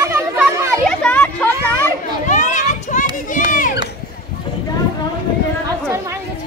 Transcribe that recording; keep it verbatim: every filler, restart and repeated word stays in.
Sir मारिए sir, छोड़ sir, छोड़ दीजिए।